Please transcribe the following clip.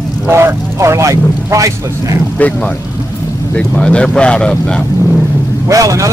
are like priceless now. Big money. Big money. They're proud of them now. Well, another